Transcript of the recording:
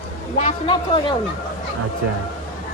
लास्टला चोरवलं. अच्छा.